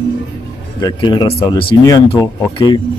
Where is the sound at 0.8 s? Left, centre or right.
Centre.